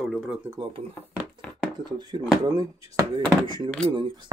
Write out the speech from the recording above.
Ставлю обратный клапан. Вот эта вот фирма краны, честно говоря, я не очень люблю, на них.